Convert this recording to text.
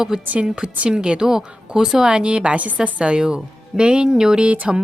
부친 부침개도 고소하니 맛있었어요. 메인 요리.